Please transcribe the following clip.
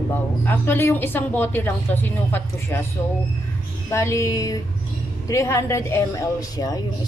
Actually, yung isang bote lang to, sinukat ko siya. So, bali, 300 ml siya. Yung